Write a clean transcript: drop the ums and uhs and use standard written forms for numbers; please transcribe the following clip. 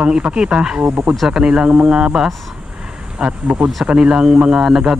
Ipakita o bukod sa kanilang mga bus at bukod sa kanilang mga.